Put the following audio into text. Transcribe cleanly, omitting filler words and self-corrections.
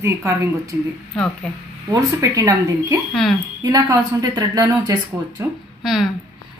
ఇది కార్వింగ్ వచ్చింది. Okay. Holes పెట్టినాం దీనికి. ఇలా కావాల్సి ఉంటే థ్రెడ్లను చేసుకోవచ్చు.